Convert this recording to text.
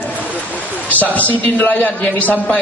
Subsidi nelayan yang disampaikan.